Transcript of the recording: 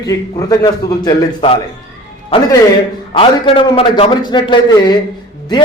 కృతజ్ఞతస్తుతులు చెల్లించాలి. అందుకనే ఆదికాండంలో మనం గమనించినట్లయితే.